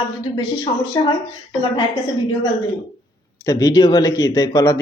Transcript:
আর যদি বেশি সমস্যা হয় তোমার ভাইয়ের কাছে ভিডিও কল দেবো। তা ভিডিও কলে কি তাই কলা?